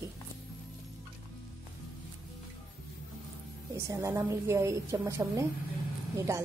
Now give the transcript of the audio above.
ये सेंधा नमक लिया है 1 चम्मच हमने, ये डाल।